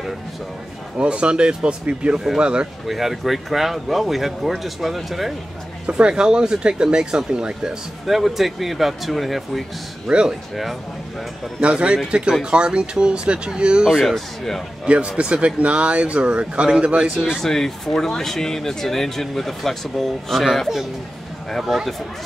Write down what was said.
So, well, Sunday is supposed to be beautiful weather. We had a great crowd. Well, we had gorgeous weather today. So, Frank, how long does it take to make something like this? That would take me about 2.5 weeks. Really? Yeah. Now, is there any particular carving tools that you use? Oh, yes, yeah. Do you have specific knives or cutting devices? It's a Foredom machine. It's an engine with a flexible shaft, and I have all different